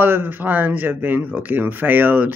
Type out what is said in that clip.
All of the plans have been fucking failed.